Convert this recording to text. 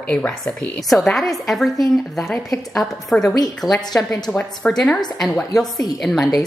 a recipe. So that is everything that I picked up for the week. Let's jump into what's for dinners and what you'll see in Monday's